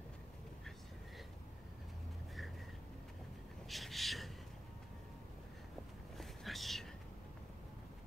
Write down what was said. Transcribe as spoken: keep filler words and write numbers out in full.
よし。